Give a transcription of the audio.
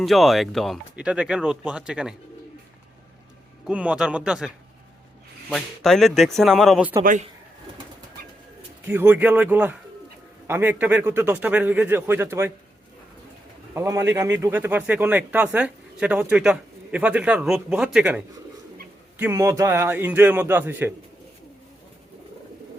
Enjoy একদম। এটা দেখেন রোদ পোহাচ্ছে এখানে, খুব মজার মধ্যে আছে ভাই। তাইলে দেখছেন আমার অবস্থা ভাই, কি হয়ে গেল এগুলা। আমি একটা বের করতে 10টা বের হয়ে যাচ্ছে ভাই। আল্লাহ মালিক, আমি ঢুকাতে পারছি। এখন একটা আছে, সেটা হচ্ছে ওইটা। এ ফাজিলটা রোদ পোহাচ্ছে এখানে, কি মজা, এনজয়ের মধ্যে আছে সে।